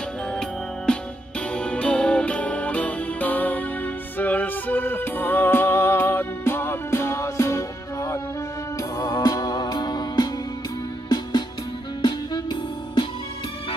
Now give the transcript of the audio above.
울어보는다 쓸쓸한 밤 야속한 이밤.